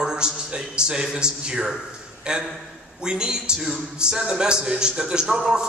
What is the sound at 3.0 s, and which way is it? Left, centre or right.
A man's voice, centre.